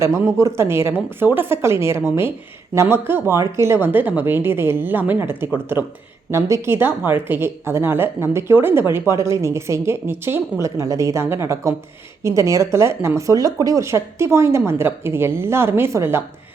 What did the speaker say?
பிரம்ம முகூர்த்த நேரமும் சோடசக்கலை நேரமுமே நமக்கு வாழ்க்கையில் வந்து நம்ம வேண்டியதை எல்லாமே நடத்தி கொடுத்துரும். நம்பிக்கை தான் வாழ்க்கையே. அதனால் நம்பிக்கையோடு இந்த வழிபாடுகளை நீங்கள் செய்ய நிச்சயம் உங்களுக்கு நல்லதே தாங்க நடக்கும். இந்த நேரத்தில் நம்ம சொல்லக்கூடிய ஒரு சக்தி வாய்ந்த மந்திரம், இது எல்லாருமே சொல்லலாம்.